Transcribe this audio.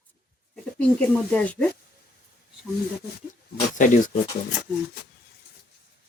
এটা পিঙ্কের মধ্যে আসবে। সামনে দেখো একটু। Both side use করতে হবে। হ্যাঁ।